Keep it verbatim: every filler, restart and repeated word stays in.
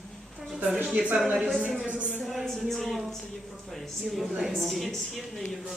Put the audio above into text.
Там же ж є певна різниця. Я пам'ятаю, це, це, це європейський. Європейський. Схід, східний.